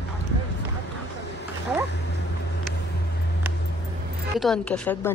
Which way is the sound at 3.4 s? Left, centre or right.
Centre.